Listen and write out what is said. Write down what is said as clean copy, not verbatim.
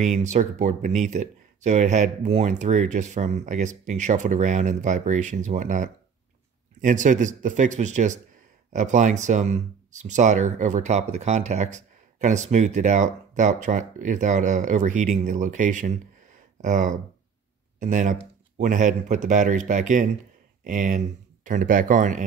Circuit board beneath it. So it had worn through just from, I guess, being shuffled around and the vibrations and whatnot. And so the fix was just applying some solder over top of the contacts, kind of smoothed it out without overheating the location. And then I went ahead and put the batteries back in and turned it back on.